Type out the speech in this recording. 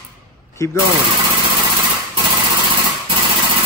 Keep going.